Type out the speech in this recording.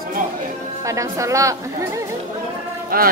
Padang Solok.